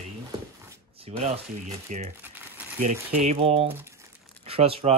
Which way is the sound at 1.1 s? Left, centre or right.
Centre.